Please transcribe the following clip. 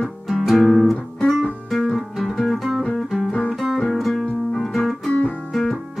(no speech)